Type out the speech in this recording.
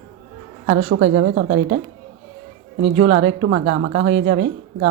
আরও শুকাই যাবে তরকারিটা, মানে ঝোল আরও একটু মাখা মাখা হয়ে যাবে। গা।